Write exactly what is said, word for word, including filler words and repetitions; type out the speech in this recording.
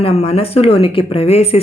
మనసులోనికి ప్రవేశి.